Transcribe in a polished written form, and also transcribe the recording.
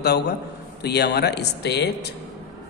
होगा, तो ये हमारा स्टेट।